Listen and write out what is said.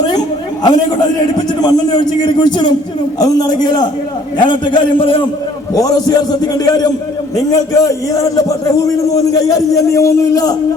പറയും, അവനെ കൊണ്ട് അതിനെ എടുപ്പിച്ചിട്ട് മണ്ണെണ്ണ ഒഴിച്ച് കയറി കുഴിച്ചിടും. അതൊന്നും നടക്കുകയില്ല. ഞാൻ ഒറ്റ കാര്യം പറയാം, ഫോറസ്റ്റുകാർ ശ്രദ്ധിക്കേണ്ട കാര്യം, നിങ്ങൾക്ക് ഈ നാട്ടിലെ പട്ടഭൂമിയിൽ നിന്നൊന്നും കൈകാര്യം ചെയ്യാൻ നിയമമൊന്നുമില്ല.